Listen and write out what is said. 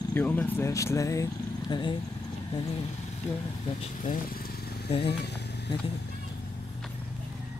You're my flashlight, light, light. You're my flashlight, light, light.